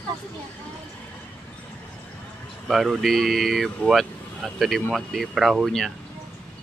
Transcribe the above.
Baru dibuat atau dimuat di perahunya.